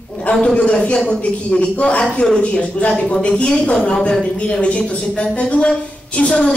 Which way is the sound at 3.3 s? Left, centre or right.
Left.